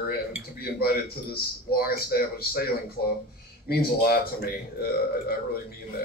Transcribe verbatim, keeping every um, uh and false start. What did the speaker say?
And to be invited to this long-established sailing club means a lot to me. Uh, I, I really mean that.